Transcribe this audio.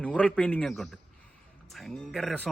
Mural painting ഒക്കെ ഉണ്ട്. ഭയങ്കര രസമാണ്.